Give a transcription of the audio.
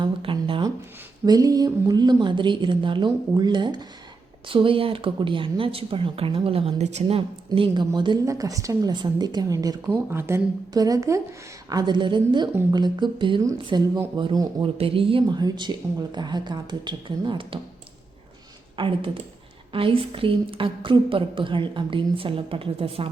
கண்டா வெளியே முள் மாதிரி இருந்தாலும் உள்ள சுவையாக இருக்கக்கூடிய அன்னாச்சி பழம் கனவுல வந்துச்சுன்னா நீங்கள் முதல்ல கஷ்டங்களை சந்திக்க வேண்டியிருக்கும். அதன் பிறகு அதிலிருந்து உங்களுக்கு பெரும் செல்வம் வரும், ஒரு பெரிய மகிழ்ச்சி உங்களுக்காக காத்துட்ருக்குன்னு அர்த்தம். அடுத்தது ஐஸ்கிரீம், அக்ரூட் பருப்புகள் அப்படின்னு சொல்லப்படுறத.